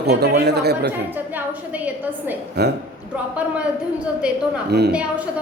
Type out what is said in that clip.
खोटं बोलण्याचा काही प्रश्न नाही. ह्याच्यातले औषधं येतच नाही. हां. ड्रॉपर मधून जर देतो ना आपण, ते औषध.